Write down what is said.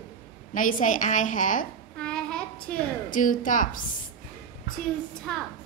Now you say I have. I have two. Two tops. Two tops.